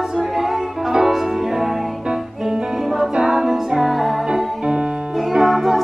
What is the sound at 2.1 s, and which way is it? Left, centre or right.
Music, right.